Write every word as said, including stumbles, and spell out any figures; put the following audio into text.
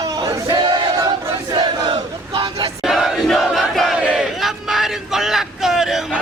പ്രതിഷേധം, പ്രതിഷേധം. കോൺഗ്രസ് കള്ളന്മാരും കൊള്ളക്കാരും.